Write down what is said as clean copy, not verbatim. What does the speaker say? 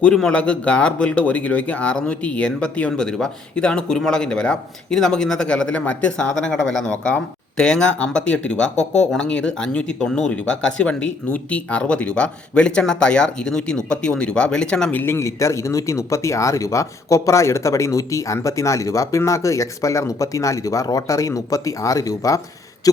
കുരുമുളക് ഗാർബിൾഡ് 1 കിലോയ്ക്ക് 689 രൂപ. ഇതാണ് കുരുമുളകിന്റെ വില. ഇനി നമുക്ക് ഇന്നത്തെ കേരളത്തിലെ മറ്റ് സാധനങ്ങളുടെ വില നോക്കാം. തേങ്ങ 58 രൂപ, കൊക്കോ ഉണങ്ങിയത് 590 രൂപ, കശുവണ്ടി 160 രൂപ, വെളിച്ചെണ്ണ തയ്യാർ 231 രൂപ, വെളിച്ചെണ്ണ മില്ലിംഗ് ലിറ്റർ 236 രൂപ, കൊപ്ര എടുത്തപടി 154 രൂപ, പിണ്ണാക്ക് എക്സ്പെല്ലർ 34 രൂപ, റോട്ടറി 36 രൂപ.